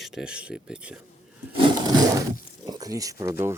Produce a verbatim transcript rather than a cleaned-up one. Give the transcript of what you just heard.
Теж сипеться. Кліщ продовжує.